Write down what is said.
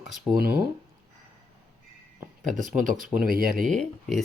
ఒక స్పూను, పెద్ద స్పూన్తో ఒక స్పూన్ వేయాలి.